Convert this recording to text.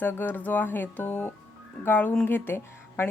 गर जो आहे तो गाळून घेते आणि.